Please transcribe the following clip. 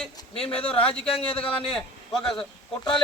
మేమేదో రాజకీయంగా ఎదగాలని ఒక కుట్రలు.